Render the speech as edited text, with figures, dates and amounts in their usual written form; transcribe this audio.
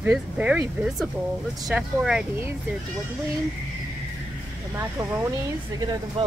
Very visible. Look, Chef Boyardee's, they're dwindling. The macaronis, look at the